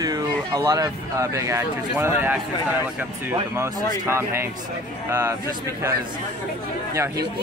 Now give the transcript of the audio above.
To a lot of big actors. One of the actors that I look up to the most is Tom Hanks, just because, you know, he